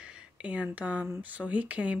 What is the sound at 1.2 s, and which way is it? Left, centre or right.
Speech, right.